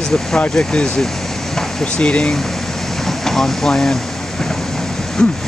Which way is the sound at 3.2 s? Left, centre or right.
Centre.